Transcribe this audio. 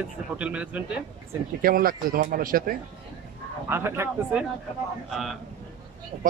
Hotel ম্যানেজমেন্টে। কেমন লাগছে তোমার মালয়েশিয়াতে? ভালো লাগতেছে।